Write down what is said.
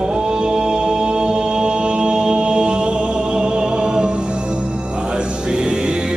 I